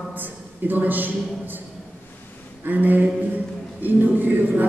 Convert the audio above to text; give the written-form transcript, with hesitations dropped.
Et dans la chute, un aigle inaugure la